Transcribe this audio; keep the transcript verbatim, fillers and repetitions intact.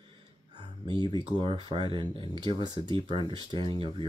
Uh, may you be glorified and, and give us a deeper understanding of your